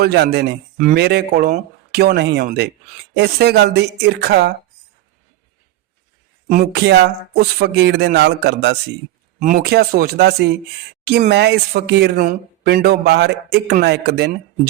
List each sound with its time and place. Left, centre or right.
0.0 s speech: right
6.5 s speech: right